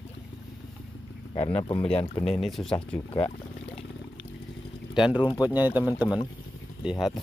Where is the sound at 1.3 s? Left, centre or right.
Left.